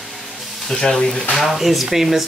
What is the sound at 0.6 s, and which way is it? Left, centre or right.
Speech, centre.